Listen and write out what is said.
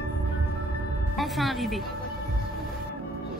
Enfin arrivé.